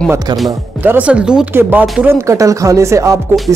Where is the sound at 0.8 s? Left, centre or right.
Right.